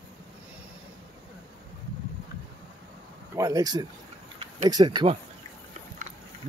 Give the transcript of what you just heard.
Come on, Nixon. Nixon, come on.